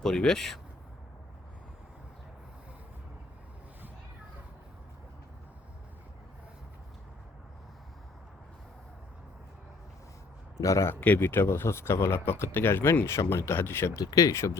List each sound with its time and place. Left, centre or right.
0.0 s speech: centre
10.6 s speech: left
11.0 s speech: left
13.9 s speech: left